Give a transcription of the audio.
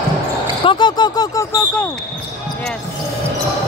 Go, go, go, go, go, go, go. Yes.